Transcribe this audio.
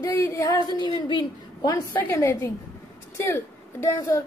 It hasn't even been 1 second, I think. Still, the dinosaur